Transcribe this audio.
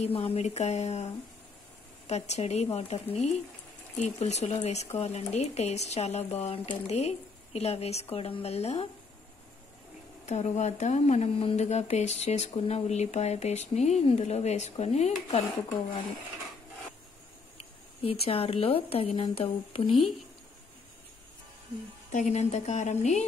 ఈ మామిడికాయ పచ్చడి వాటర్ని ఈ పులుసులో వేసుకోవాలండి. టేస్ట్ చాలా బాగుంటుంది ఇలా వేసుకోవడం వల్ల. తరువాత మనం ముందుగా పేస్ట్ చేసుకున్న ఉల్లిపాయ పేస్ట్ని ఇందులో వేసుకొని కలుపుకోవాలి. ఈ చారులో తగినంత ఉప్పుని, తగినంత కారంని.